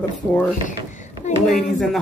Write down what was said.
The four ladies in the